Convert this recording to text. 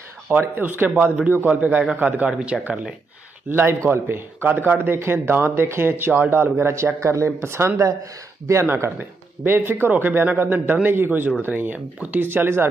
और उसके बाद वीडियो कॉल पे गाय का कद काठ भी चेक कर लें। लाइव कॉल पे कद काठ देखें, दांत देखें, चाल डाल वगैरह चेक कर लें। पसंद है बयाना कर दें, बेफिक्र होकर बयाना कर दें, डरने की कोई ज़रूरत नहीं है। 30-40 हज़ार।